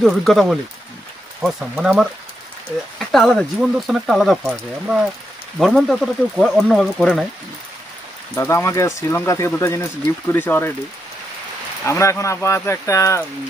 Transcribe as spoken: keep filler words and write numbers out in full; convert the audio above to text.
অভিজ্ঞতা বলি, অসাম, মানে আমার একটা আলাদা জীবন দর্শন, একটা আলাদা পাওয়া যায়। আমরা ভ্রমণ তো এতটা কেউ অন্যভাবে করে নাই। দাদা আমাকে শ্রীলঙ্কা থেকে দুটো জিনিস গিফট করেছে অলরেডি। আমরা এখন আপাতত একটা।